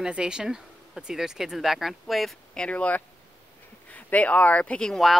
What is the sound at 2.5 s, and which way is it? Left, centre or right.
Speech, centre.